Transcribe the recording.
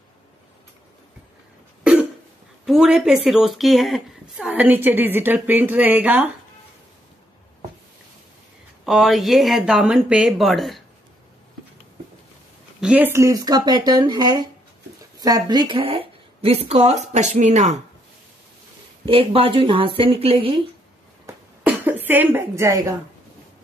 पूरे पे सिरोस्की है, सारा नीचे डिजिटल प्रिंट रहेगा। और ये है दामन पे बॉर्डर। ये स्लीव्स का पैटर्न है, फैब्रिक है विस्कोस पश्मीना। एक बाजू यहां से निकलेगी, सेम बैक जाएगा।